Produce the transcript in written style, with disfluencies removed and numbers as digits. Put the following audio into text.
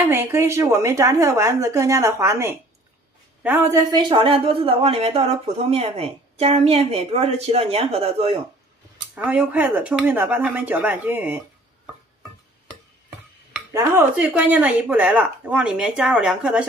面粉可以使我们炸出来的丸子更加的滑嫩。然后再分少量多次的往里面倒入普通面粉，加上面粉主要是起到粘合的作用。然后用筷子充分的把它们搅拌均匀。然后最关键的一步来了，往里面加入2克的小。